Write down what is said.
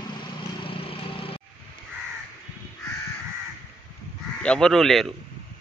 ఎవరూ లేరు.